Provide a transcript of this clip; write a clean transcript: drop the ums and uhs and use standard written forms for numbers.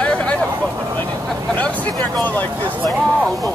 I have fun with it. But I'm sitting there going like this, like, oh.